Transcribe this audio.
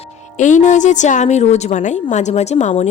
এই নয় যে চা আমি রোজ বানাই, মাঝে মাঝে মামনি।